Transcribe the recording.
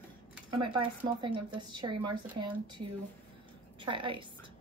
I might buy a small thing of this cherry marzipan to try iced.